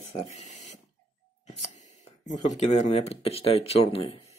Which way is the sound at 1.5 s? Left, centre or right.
Left.